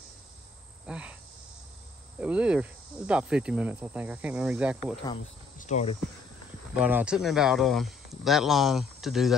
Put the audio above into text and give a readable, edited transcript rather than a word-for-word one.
It was about 50 minutes, I think. I can't remember exactly what time it started. But it took me about that long to do that.